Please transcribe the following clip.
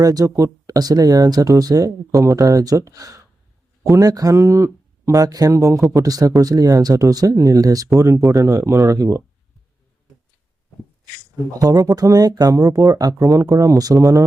ৰাজ্য ক'ত আছিলে? ইয়াৰ আনচাৰটো হৈছে কমতা ৰাজ্যত। কোনে খান বা খেন বংশ প্ৰতিষ্ঠা কৰিছিল? ইয়াৰ আনচাৰটো হৈছে নীলধ্বজ। বহুত ইম্পৰ্টেণ্ট হয়, মনত ৰাখিব। সৰ্বপ্ৰথমে কামৰূপৰ আক্ৰমণ কৰা মুছলমানৰ।